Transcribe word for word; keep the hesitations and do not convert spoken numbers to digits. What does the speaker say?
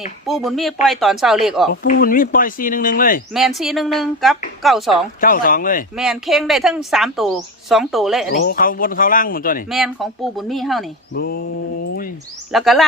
ปูบุญมีปล่อยตอนเช้าเลขออก โอ้ปูนมีปล่อยสี่หนึ่งหนึ่งเลย แมนสี่หนึ่งหนึ่งกับเก้าสอง เก้าสองเลย แมนเข่งได้ทั้งสามตัวสองตัวเลยอันนี้ โอ้เขาบนเขาล่างหมดตัวนี่ แมนของปูบุญมีเฮานี่ โอ้ย แล้วก็